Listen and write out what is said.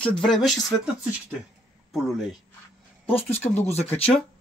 След време ще светнат всичките полюлеи. Просто искам да го закача.